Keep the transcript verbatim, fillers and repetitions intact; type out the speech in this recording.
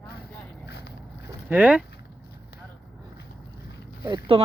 হে এই তো।